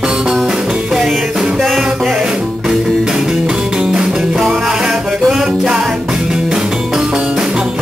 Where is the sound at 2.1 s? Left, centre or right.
Centre.